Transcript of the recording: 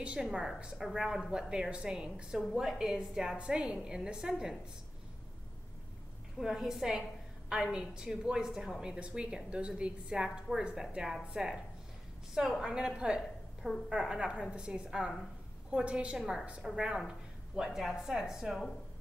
Marks around what they are saying. So what is Dad saying in this sentence? Well, he's saying, I need two boys to help me this weekend. Those are the exact words that Dad said. So I'm going to put, or not parentheses, quotation marks around what Dad said. So